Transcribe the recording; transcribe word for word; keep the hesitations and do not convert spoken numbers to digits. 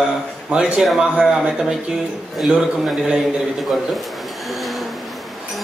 மகிழ்ச்சிகரமாக அமைத்தமைக்கு எல்லோருக்கும் நன்றிகளையும் தெரிவித்துக் கொண்டு.